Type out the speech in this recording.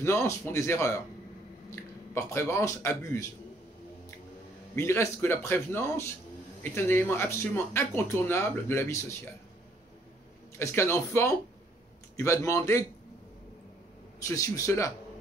Prévenance font des erreurs, par prévenance abusent. Mais il reste que la prévenance est un élément absolument incontournable de la vie sociale. Est-ce qu'un enfant, il va demander ceci ou cela?